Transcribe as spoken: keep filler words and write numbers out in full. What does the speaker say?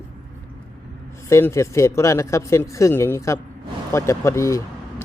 เซนเศษๆก็ได้นะครับ เซนครึ่งอย่างนี้ครับ ก็จะพอดี